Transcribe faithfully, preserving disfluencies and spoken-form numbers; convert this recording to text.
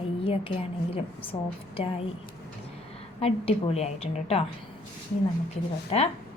കൈയൊക്കെ ആണെങ്കിലും സോഫ്റ്റായി അടിപൊളിയായിട്ടുണ്ട് കേട്ടോ. ഇനി നമുക്കിതിലോട്ട്.